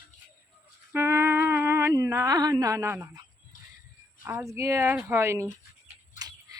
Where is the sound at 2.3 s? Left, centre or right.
Right.